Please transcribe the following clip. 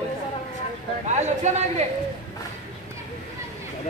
काय लक्ष नाही इकडे.